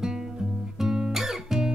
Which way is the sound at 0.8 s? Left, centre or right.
Centre.